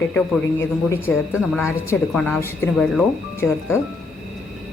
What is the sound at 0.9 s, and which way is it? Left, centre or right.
Speech, centre.